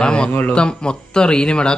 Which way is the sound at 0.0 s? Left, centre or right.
Left.